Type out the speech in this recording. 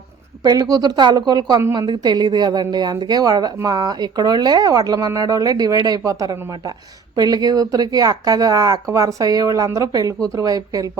పెళ్లి కూతురు తాలూకు వాళ్ళు కొంతమందికి తెలియదు కదండి, అందుకే మా ఇక్కడోళ్ళే వడ్లమన్నాడోళ్ళే డివైడ్ అయిపోతారనమాట. పెళ్లి కూతురికి అక్క వరుస అయ్యే వాళ్ళందరూ పెళ్లి కూతురు వైపుకి వెళ్ళిపోతారు.